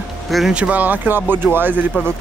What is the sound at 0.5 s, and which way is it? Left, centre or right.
Speech, centre.